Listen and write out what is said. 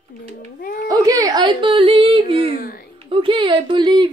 Okay, I believe you. Okay, I believe.